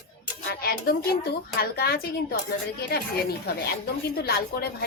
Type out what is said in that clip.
আর একদম কিন্তু হালকা আছে কিন্তু আপনাদেরকে এটা ভেজে নিতে হবে, একদম কিন্তু লাল করে।